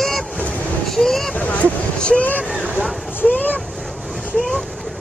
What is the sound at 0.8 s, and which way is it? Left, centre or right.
Vehicle, centre.